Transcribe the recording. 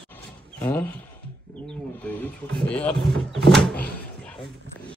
यार।